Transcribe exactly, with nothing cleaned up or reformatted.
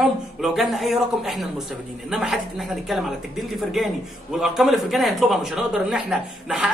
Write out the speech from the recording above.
ولو جالنا اي رقم إحنا المستفيدين. إنما حتة ان إحنا نتكلم على التجديد لفرجاني والأرقام اللي فرجاني هيطلبها مش هنقدر ان إحنا نحقق.